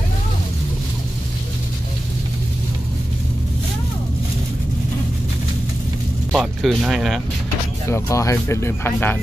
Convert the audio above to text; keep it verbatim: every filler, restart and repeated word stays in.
ปอดคืนให้นะ แล้วก็ให้เป็นเดินผ่านด่าน